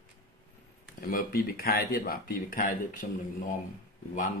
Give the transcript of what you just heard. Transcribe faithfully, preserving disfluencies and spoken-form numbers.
ហើយមើលពីរខែទៀតបាទពីរខែទៀតខ្ញុំនឹងនាំអីវ៉ាន់។